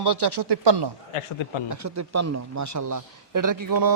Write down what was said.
নম্বর হচ্ছে 153। 153। 153, মাশাল্লাহ। এটা কি কোনো